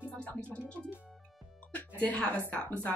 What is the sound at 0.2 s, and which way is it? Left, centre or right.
Music, centre.